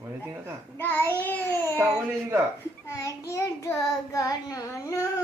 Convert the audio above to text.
Boleh tengok tak? Tak boleh juga. Dia jaga.